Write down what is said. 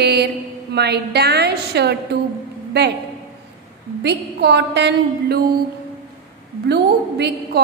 Wear my dash shirt to bed. Big cotton blue, blue big.